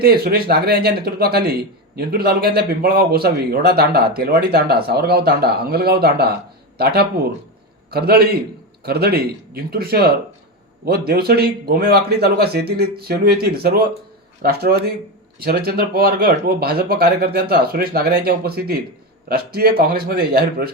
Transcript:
ते सुरेश नागरे यांच्या नेतृत्वाखाली जिंतूर तालुक्यातल्या पिंपळगाव गोसावी, घोडा तांडा, तेलवाडी तांडा, सावरगाव तांडा, अंगलगाव तांडा, ताठापूर, खर्दडी, जिंतूर शहर व देवसडी, गोमेवाकडी, तालुका सेलू येथील सर्व राष्ट्रवादी शरदचंद्र पवार गट व भाजप कार्यकर्त्यांचा सुरेश नागरे यांच्या उपस्थितीत राष्ट्रीय काँग्रेसमध्ये जाहीर प्रवेश.